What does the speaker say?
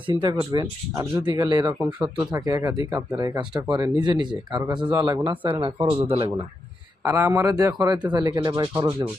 চিন্তা করবেন। আর যদি গেলে এরকম সত্য থাকে একাধিক, আপনারা এই কাজটা করেন নিজে নিজে, কারো কাছে যাওয়া লাগবে না, চাইলে না খরচ হতে লাগবে না। আর আমারে দেওয়া করাইতে চাইলে গেলে ভাই খরচ নেব।